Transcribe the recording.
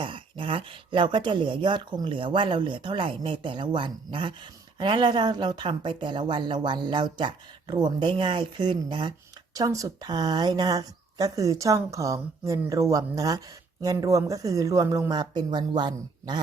จ่ายนะคะ เราก็จะเหลือยอดคงเหลือว่าเราเหลือเท่าไหร่ในแต่ละวันนะคะเพราะฉะนั้นเราทำไปแต่ละวันละวันเราจะรวมได้ง่ายขึ้นนะคะ ช่องสุดท้ายนะคะก็คือช่องของเงินรวมนะคะ เงินรวมก็คือรวมลงมาเป็นวันๆนะคะ